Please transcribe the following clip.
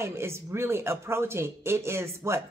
Is really approaching. It is what,